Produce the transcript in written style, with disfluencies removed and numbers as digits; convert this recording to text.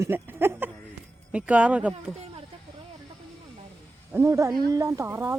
മിക്കവാറും ഒക്കെ എന്നിട്ട് എല്ലാം താറാവ്.